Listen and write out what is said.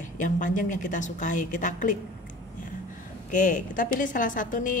yang panjang yang kita sukai, kita klik. Ya. Oke, kita pilih salah satu nih.